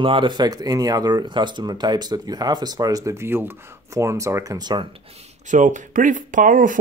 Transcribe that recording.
Not affect any other customer types that you have as far as the Veeld forms are concerned. So pretty powerful.